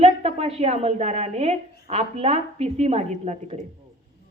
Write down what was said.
उलट तपाशी अंमलदाराने आपला PC मागितला तिकडे.